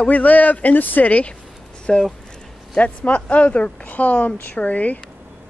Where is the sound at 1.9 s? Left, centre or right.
Centre.